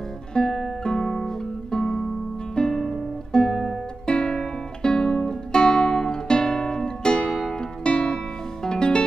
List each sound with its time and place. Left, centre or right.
0.3 s music: centre
0.8 s guitar: centre
1.7 s music: centre
7.8 s music: left